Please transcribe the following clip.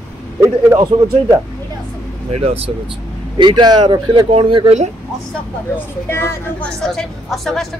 ଏଇଟା ଅଶୋକ ଗଛ। ଏଇଟା ଅଶୋକ ଗଛ। ଏଇଟା ରଖିଲେ କ'ଣ ହୁଏ କହିଲେ? ଅଶୋକ। ସୀତା ଯୋଉ ଅଶୋକାଷ୍ଟମୀ।